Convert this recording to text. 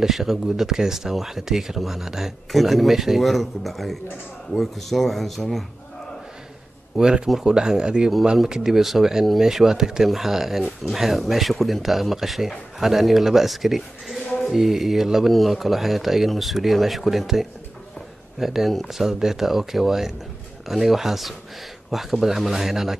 Shaqo guud dadka haystaan wax la tegi kara maanaa dhahay. Kadib markuu weerarku dhacay way ku soo waceen soomaha? Weerarka markuu dhacay adiga maalmo kadib ay soo waceen, meesha waa tagtay, maxaa meesha ku dhintaa maqashay? Waxaa dhahay aniga laba askari iyo laba nin oo kale waxay tahay ayagana mas-uuliyiin meesha ku dhintay. Waxay dhaheen saas deeta okay waaye, aniga waxaas wax ka badan camal haynaa.